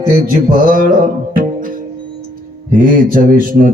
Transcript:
तेची फळ हीच विष्णू.